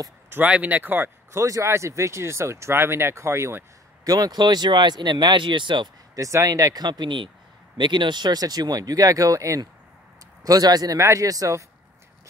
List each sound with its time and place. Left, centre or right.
0.5 s speech: right
1.4 s speech: right
4.0 s speech: right
6.1 s speech: right
6.8 s speech: right
10.4 s speech: right
11.0 s speech: right